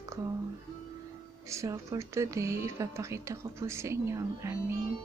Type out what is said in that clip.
Ko. So for today, ipapakita ko po sa inyo ang aming